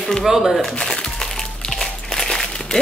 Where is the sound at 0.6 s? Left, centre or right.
Centre.